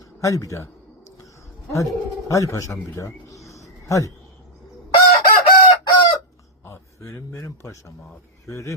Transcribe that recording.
Hadi bir daha. Hadi. Hadi paşam bir daha. Hadi. Aferin benim paşama. Aferin.